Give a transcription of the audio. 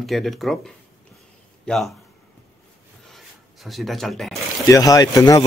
Cadet Corps. या, सो सीधा चलते हैं। यहाँ इतना।